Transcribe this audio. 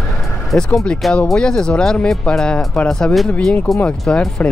Es complicado. Voy a asesorarme para saber bien cómo actuar frente